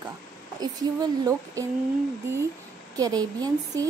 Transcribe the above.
If you will look in the Caribbean Sea,